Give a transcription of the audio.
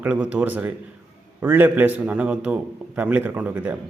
ಮಕ್ಕಳಿಗೂ ತೋರಿಸ್ರಿ. ಒಳ್ಳೆ ಪ್ಲೇಸು. ನನಗಂತೂ ಫ್ಯಾಮಿಲಿ ಕರ್ಕೊಂಡು ಹೋಗಿದ್ದೆ.